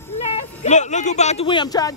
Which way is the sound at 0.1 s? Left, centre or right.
Centre.